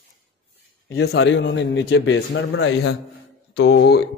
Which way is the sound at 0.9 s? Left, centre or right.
Left.